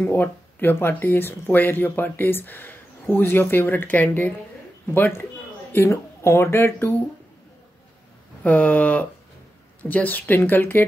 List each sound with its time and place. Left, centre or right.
0.0 s speech: left
5.9 s speech: left
8.5 s speech: left